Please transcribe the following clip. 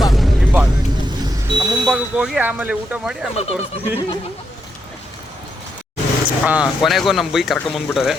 ಹಿಂಭಾಗ. ಆ ಮುಂಭಾಗಕ್ಕೆ ಹೋಗಿ ಆಮೇಲೆ ಊಟ ಮಾಡಿ ಆಮೇಲೆ ತೋರಿಸ್ತೀವಿ. ಹಾಂ, ಕೊನೆಗೂ ನಮ್ಮ ಬೈಕ್ ಕರ್ಕೊಂಬಂದ್ಬಿಟ್ಟದೆ.